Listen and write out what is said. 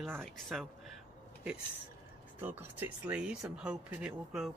Like. So it's still got its leaves. I'm hoping it will grow.